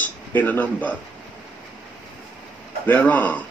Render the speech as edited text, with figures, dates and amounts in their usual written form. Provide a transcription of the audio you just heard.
In a number. There are.